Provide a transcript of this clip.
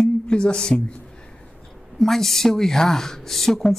Simples assim. Mas se eu errar, se eu